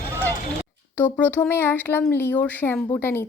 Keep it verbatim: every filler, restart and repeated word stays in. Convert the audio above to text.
তো প্রথমে আসলাম লিওর শ্যাম্পুটা নিতে।